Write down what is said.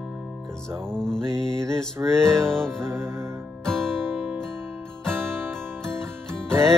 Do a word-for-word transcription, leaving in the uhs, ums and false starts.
'Cause only this river can